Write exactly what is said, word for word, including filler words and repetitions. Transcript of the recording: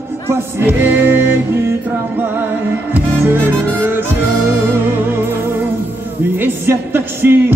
Последний трамвай. Ездят такси.